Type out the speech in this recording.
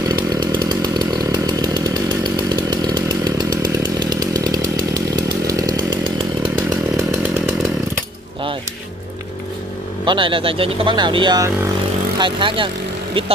Rồi. Con này là dành cho những các bác nào đi khai thác nha. Bít.